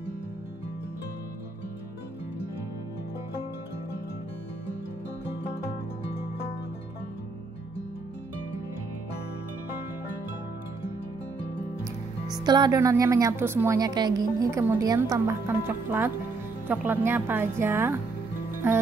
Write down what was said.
Setelah adonannya menyatu semuanya kayak gini, kemudian tambahkan coklat. Coklatnya apa aja?